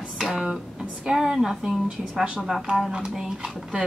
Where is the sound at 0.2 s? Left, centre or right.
Centre.